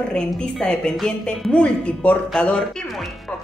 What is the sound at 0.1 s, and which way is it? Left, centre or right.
A woman's voice, centre.